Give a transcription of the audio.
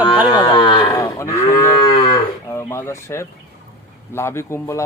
ভারী মাজা। অনেক সুন্দর মাজার শেপ, লাভি কুম্বলা।